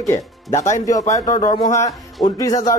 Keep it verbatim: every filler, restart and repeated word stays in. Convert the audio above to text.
Data entry operator দৰমহা ঊনত্ৰিছ হাজাৰ।